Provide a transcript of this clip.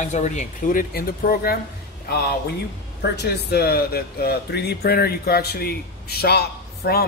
Already included in the program. When you purchase the 3D printer, you can actually shop from.